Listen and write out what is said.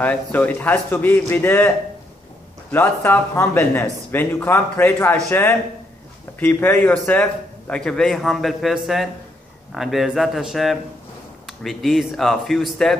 Right? So it has to be with a lots of humbleness. When you come pray to Hashem, prepare yourself like a very humble person, and Be'ezrat Hashem, with these few steps.